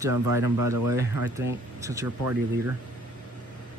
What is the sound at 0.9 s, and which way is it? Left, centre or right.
Speech, centre.